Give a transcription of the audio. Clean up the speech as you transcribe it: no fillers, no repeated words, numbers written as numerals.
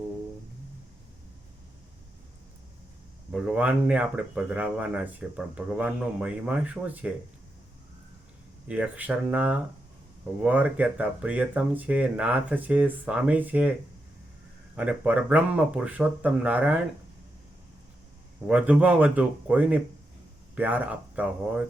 ભગવાનને આપણે પધરાવવાના છે, પણ ભગવાનનો મહિમા શું છે? એ અક્ષરના વર કહેતા પ્રિયતમ છે, નાથ છે, સ્વામી છે અને પરબ્રહ્મ પુરુષોત્તમ નારાયણ વધુમાં વધુ કોઈને પ્યાર આપતા હોય.